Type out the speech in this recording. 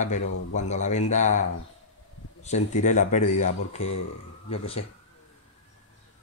Pero cuando la venda sentiré la pérdida porque yo qué sé.